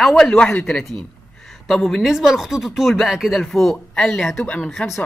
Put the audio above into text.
أول ل 31. طب وبالنسبة لخطوط الطول بقى كده لفوق، قال لي هتبقى من 25.